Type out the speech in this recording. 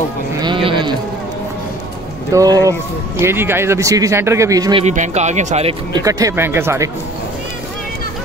तो ये जी गाइस अभी सिटी सेंटर के बीच में भी बैंक आ गए सारे, इकट्ठे बैंक है सारे।